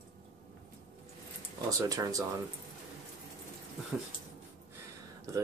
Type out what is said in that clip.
Also turns on the